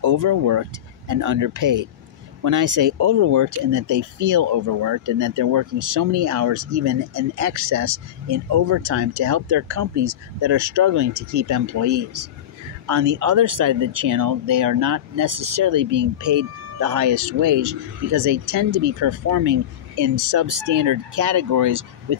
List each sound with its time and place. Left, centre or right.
0.0 s speech: right
18.7 s speech: right
18.9 s speech: right